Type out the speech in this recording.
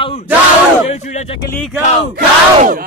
जाऊ. चुडा चकली खाऊ. खाऊ.